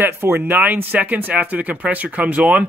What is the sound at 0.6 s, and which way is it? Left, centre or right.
Speech, right.